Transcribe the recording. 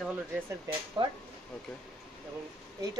হলো ড্রেসের back part. ওকে। এবং এইটা।